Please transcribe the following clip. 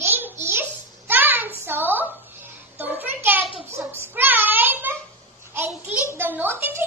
Game is done. So, don't forget to subscribe and click the notification.